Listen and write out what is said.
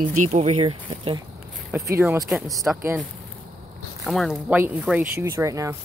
Deep over here. My feet are almost getting stuck in. I'm wearing white and gray shoes right now.